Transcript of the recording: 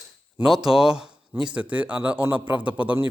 No to niestety, ale ona prawdopodobnie